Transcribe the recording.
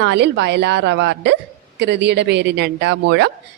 Vayalar award, കൃതിയുടെ പേര് രണ്ടാമൂഴം.